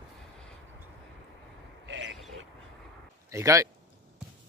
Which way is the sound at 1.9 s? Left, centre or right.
Right.